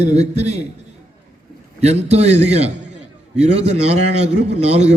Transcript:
వ్యక్తిని ఎంతో ఎదిగా. ఈరోజు నారాయణ గ్రూప్ 4